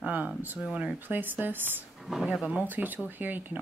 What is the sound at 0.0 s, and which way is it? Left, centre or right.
Speech, right.